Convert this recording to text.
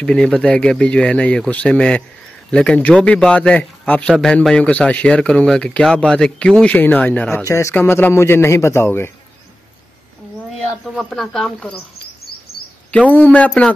भी नहीं बताया कि अभी जो है ना ये गुस्से में है, लेकिन जो भी बात है आप सब बहन भाइयों के साथ शेयर करूंगा कि क्या बात है, क्यों शाहीना आज नाराज। अच्छा, इसका मतलब मुझे नहीं बताओगे? नहीं यार, तुम अपना काम करो। क्यों मैं अपना